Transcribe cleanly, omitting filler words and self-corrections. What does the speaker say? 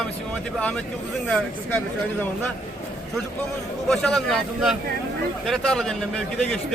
İmam Hatip Ahmet Yıldız'ın da kız kardeşi aynı zamanda. Çocukluğumuz bu Başalan'ın altında Dere Tarla denilen mevkide geçti.